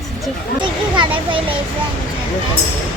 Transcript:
കടയിൽ പോയി ലേസ് വാങ്ങിച്ചു.